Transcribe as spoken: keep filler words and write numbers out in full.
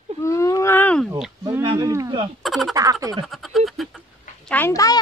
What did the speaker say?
Mm. Oh, bakit nakalit ka? Kita akin. Kain tayo.